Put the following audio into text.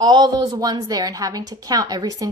all those ones there and having to count every single